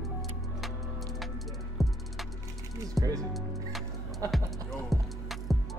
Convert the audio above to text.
This is crazy. Yo.